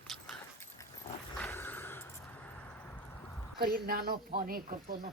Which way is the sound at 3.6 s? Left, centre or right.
Right.